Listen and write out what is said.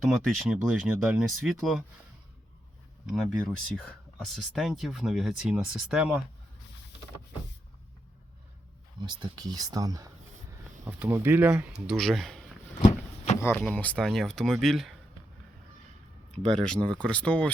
Автоматичне ближнє дальнє світло, набір усіх асистентів, навігаційна система. Ось такий стан автомобіля. Дуже в гарному стані автомобіль. Бережно використовувався.